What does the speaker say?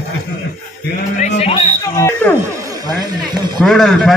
கூடல்.